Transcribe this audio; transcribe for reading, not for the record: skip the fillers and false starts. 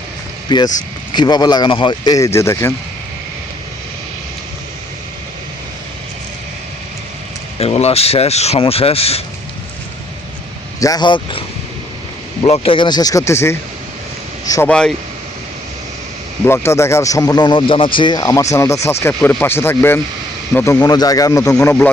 পেঁয়াজ কীভাবে লাগানো হয়, এই যে দেখেন, এগুলা শেষ, সমশেষ। যাই হোক, ব্লগটা এখানে শেষ করতেছি। সবাই ব্লগটা দেখার সম্পূর্ণ অনুরোধ জানাচ্ছি। আমার চ্যানেলটা সাবস্ক্রাইব করে পাশে থাকবেন। নতুন কোনো জায়গার নতুন কোনো ব্লগ।